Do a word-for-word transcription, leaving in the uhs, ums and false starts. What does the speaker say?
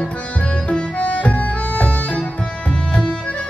(no speech)